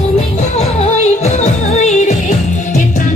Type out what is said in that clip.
তুমি কই কই রে? এ প্রাণ।